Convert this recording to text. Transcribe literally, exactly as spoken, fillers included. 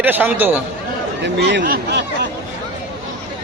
এটা শান্ত। এটা মেয়ে মনে হয়।